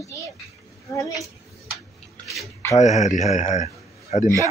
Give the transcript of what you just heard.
هاي هذه، هاي هاي هذه مليحة.